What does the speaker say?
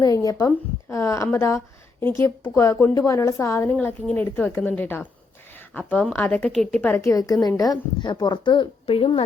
കഴിഞ്ഞപ്പം അമ്മ ദാ എനിക്ക് കൊണ്ടുപോകാനുള്ള സാധനങ്ങളൊക്കെ ഇങ്ങനെ എടുത്ത് വെക്കുന്നുണ്ട് കേട്ടോ. അപ്പം അതൊക്കെ കെട്ടിപ്പറക്കി വെക്കുന്നുണ്ട്. പുറത്ത് ഇപ്പോഴും.